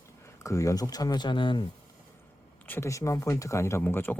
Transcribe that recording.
그 연속 참여자는 최대 10만 포인트가 아니라 뭔가 조금.